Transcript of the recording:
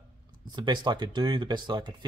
It's the best I could do, the best that I could